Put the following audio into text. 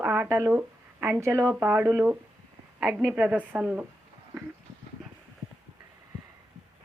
ఆటలు, అంచెలో పాడులు, అగ్ని ప్రదర్శనలు.